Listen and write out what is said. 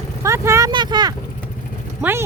ขอถามแหน่ค่ะ ไม้